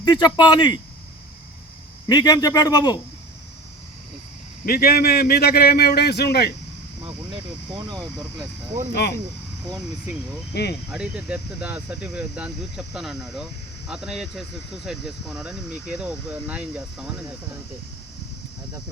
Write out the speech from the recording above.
బుద్ధి చెప్పాలి. మీకేం చెప్పాడు బాబు? మీకేమి మీ దగ్గర ఏమి ఎవిడెన్స్ ఉన్నాయి? మాకు ఉండేటి ఫోన్ దొరకలేదు sir. Phone missing. అడిగితే డెత్ సర్టిఫికేట్ దాన్ని చూసి చెప్తాను అన్నాడు. అతనే చేసి సూసైడ్ చేసుకున్నాడని మీకు ఏదో ఒక న్యాయం చేస్తామని నేను చెప్తాను. అంతే.